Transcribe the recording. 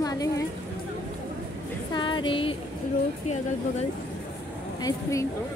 वाले हैं सारे रोड के अगल बगल आइसक्रीम।